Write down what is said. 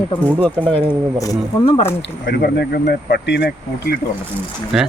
കൂട് വെക്കേണ്ട കാര്യം പറഞ്ഞു. ഒന്നും പറഞ്ഞിട്ടില്ല. അവർ പറഞ്ഞേക്കുന്ന പട്ടീനെ കൂട്ടിലിട്ട് വളർത്തുന്നു.